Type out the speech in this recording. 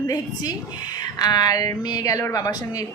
দেখছি। আর মেয়ে গেল ওর বাবার সঙ্গে।